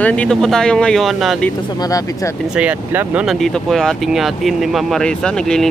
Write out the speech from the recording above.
Nandito po tayo ngayon dito sa malapit sa atin sa Yacht Club, no? Nandito po yung ating team ni Ma'am Marisa, naglilinis.